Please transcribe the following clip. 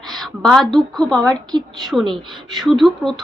বা দুঃখ পাওয়ার কিচ্ছু নেই। শুধু প্রথম।